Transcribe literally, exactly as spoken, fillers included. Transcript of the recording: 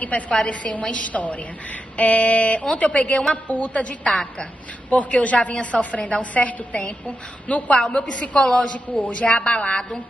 Para esclarecer uma história. É, ontem eu peguei uma puta de taca, porque eu já vinha sofrendo há um certo tempo, no qual meu psicológico hoje é abalado.